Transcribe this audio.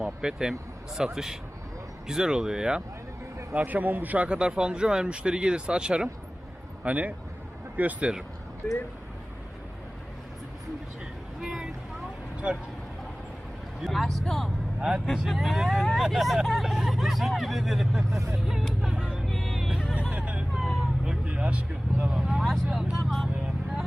Muhabbet hem satış. Güzel oluyor ya. Akşam 10.30'a kadar falan duracağım. Eğer müşteri gelirse açarım. Hani gösteririm. Where are you from? Turkey. Aşkım. Ha, teşekkür ederim. Teşekkür ederim. Okey aşkım, tamam. Aşkım, tamam.